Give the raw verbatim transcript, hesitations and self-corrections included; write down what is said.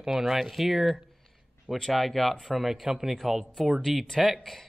One right here, which I got from a company called four D Tech.